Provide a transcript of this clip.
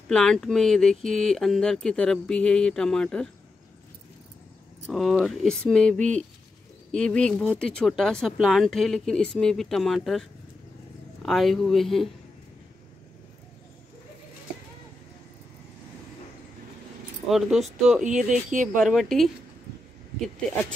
Plant में ये देखिए अंदर की तरफ भी है ये टमाटर, और इसमें भी, ये भी एक बहुत ही छोटा सा प्लांट है लेकिन इसमें भी टमाटर आए हुए हैं। और दोस्तों ये देखिए बरबटी कितने अच्छे।